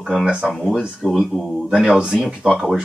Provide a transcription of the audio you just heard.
Tocando nessa música, o Danielzinho, que toca hoje.